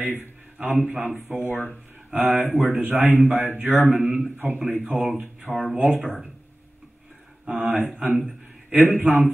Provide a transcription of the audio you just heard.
And Plant 4 were designed by a German company called Carl Walter. And in Plant